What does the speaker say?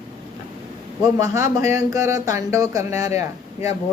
व महाभयंकर तांडव करणाऱ्या या.